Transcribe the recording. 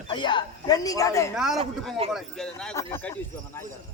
ஐயா பெண்ணி கேட்டேன். மேல கூட்டு போங்க உங்களை. நாய் கொஞ்சம் கட்டி வச்சுக்கோங்க நாய்க்காரங்க.